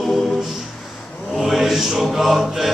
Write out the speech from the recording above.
Oly sokat.